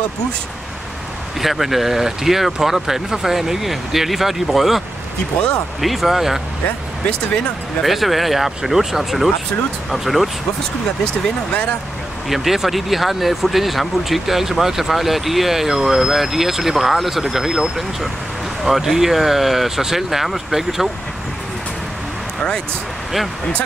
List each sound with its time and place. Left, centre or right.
1.4 s speech: centre
7.8 s speech: centre
12.3 s speech: centre